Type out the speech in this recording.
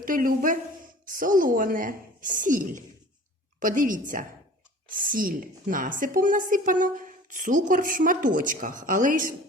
Хто любить солоне, сіль. Подивіться, сіль насипом насипано, цукор в шматочках, але ж